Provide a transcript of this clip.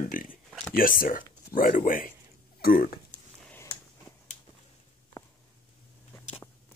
Yes, sir. Right away. Good.